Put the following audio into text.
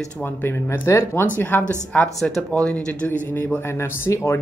One payment method. Once you have this app set up, all you need to do is enable NFC or